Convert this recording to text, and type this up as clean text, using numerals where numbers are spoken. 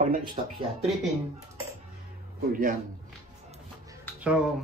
Pag nag-stop siya, tripping full yan. So,